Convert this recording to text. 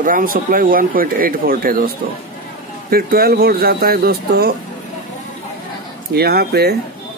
RAM supply 1.8 volt है दोस्तों। फिर 12 वोल्ट जाता है दोस्तों यहाँ पे।